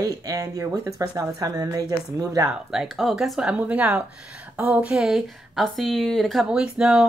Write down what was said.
And you're with this person all the time, and then they just moved out. Like, oh, guess what? I'm moving out. Oh, okay. I'll see you in a couple weeks. No,